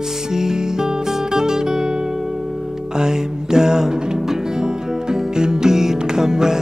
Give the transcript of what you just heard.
Scenes. I am down, indeed, comrade.